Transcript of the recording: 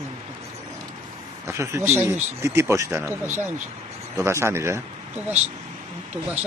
Αυτός τι τύπος ήταν αυτό; Το βασάνιζε. Το βασάνιζε, ε; Το.